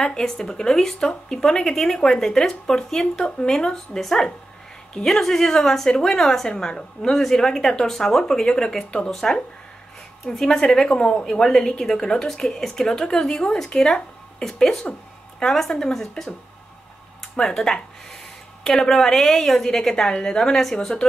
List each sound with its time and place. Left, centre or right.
0.0 s speech: centre
10.2 s speech: centre
17.4 s speech: centre